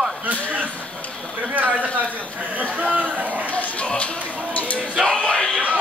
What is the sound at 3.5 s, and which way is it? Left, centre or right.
Music, left.